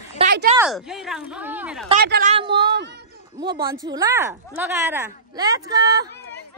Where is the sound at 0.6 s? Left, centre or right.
Centre.